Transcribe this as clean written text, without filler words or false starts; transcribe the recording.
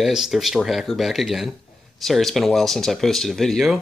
Guys, Thrift Store Hacker back again. Sorry it's been a while since I posted a video.